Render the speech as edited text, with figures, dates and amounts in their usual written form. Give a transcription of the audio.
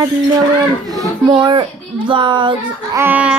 Million more vlogs.